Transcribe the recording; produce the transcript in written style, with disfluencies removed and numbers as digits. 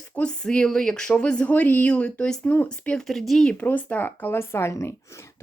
Вкусило, якщо ви згоріли, тобто, ну, спектр дії просто колосальний.